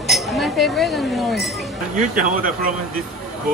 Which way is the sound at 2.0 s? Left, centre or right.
Right.